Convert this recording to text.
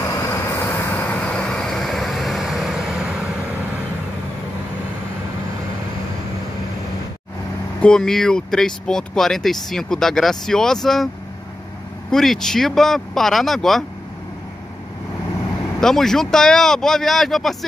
Comil 3.45 da Graciosa, Curitiba, Paranaguá. Tamo junto aí, ó. Boa viagem, meu parceiro.